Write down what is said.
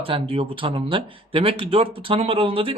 Zaten diyor bu tanımlı. Demek ki 4 bu tanım aralığında değil.